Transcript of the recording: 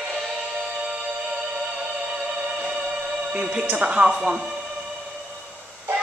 Being picked up at 1:30.